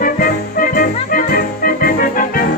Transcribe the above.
(no speech)